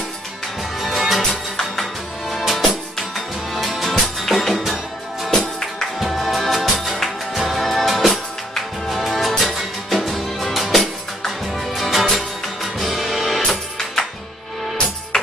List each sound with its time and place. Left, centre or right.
0.7 s music: centre
5.3 s music: centre
5.9 s music: centre